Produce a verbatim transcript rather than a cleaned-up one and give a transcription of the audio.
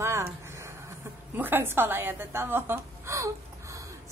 Ma mwkhang solaya tamo.